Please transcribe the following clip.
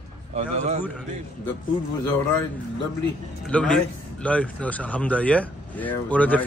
How was the food? The food was alright, lovely. Lovely. Nice. Life, no, alhamdulillah, yeah? Yeah, it was What are the nice.